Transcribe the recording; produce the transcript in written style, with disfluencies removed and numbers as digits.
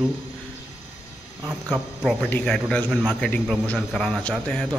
आपका प्रॉपर्टी का advertisement, marketing, promotion कराना चाहते हैं तो।